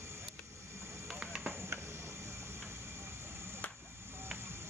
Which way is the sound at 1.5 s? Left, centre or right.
Right.